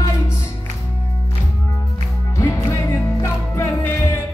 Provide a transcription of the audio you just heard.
Night. We played in Tampere.